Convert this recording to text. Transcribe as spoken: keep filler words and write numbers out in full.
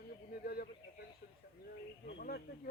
বুনে দেওয়া যাবে খেসারি সরিষা। ঝামেলা একটা কি?